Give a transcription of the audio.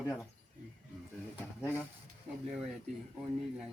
Mo ble we ti o ni la.